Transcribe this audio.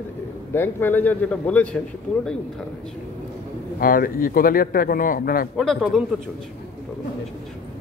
Bank manager যেটা বলেছেন সে পুরোটাই উদ্ধার হয়েছে। আর কোদালিয়ারটা এখনো আপনারা? ওটা তদন্ত চলছে, তদন্ত চলছে।